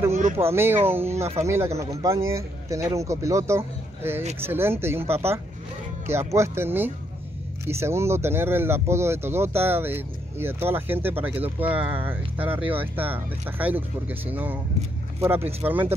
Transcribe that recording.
Un grupo de amigos, una familia que me acompañe, tener un copiloto excelente y un papá que apueste en mí. Y segundo, tener el apoyo de Toyota y de toda la gente para que yo pueda estar arriba de esta Hilux, porque si no fuera principalmente.